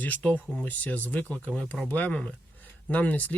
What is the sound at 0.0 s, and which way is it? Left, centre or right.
Speech, left.